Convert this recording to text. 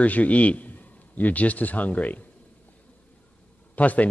You eat, you're just as hungry. Plus, they